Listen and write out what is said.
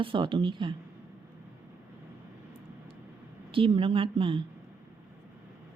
สอดตรงนี้ค่ะ จิ้มแล้วงัดมา